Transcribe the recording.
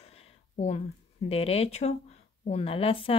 Un derecho, una laza.